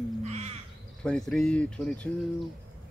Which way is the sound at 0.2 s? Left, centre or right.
Right.